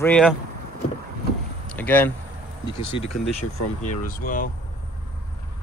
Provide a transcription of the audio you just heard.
Rear, again, you can see the condition from here as well.